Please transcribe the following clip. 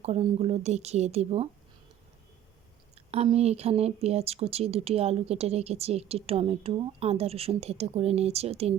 উপকরণগুলো দেখিয়ে দিব। আমি এখানে পেঁয়াজ কুচি, দুটি আলু কেটে রেখেছি, একটি টমেটো, আদা রসুন থেতো করে নিয়েছি ও 3।